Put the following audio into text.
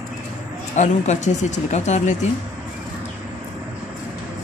आलू का अच्छे से छिलका उतार लेती हूँ।